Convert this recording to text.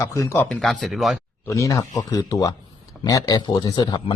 ลับคืนก็เป็นการเสร็จเรียบร้อย ตัวนี้นะครับก็คือตัว Mass Airflow Sensor ครับมัน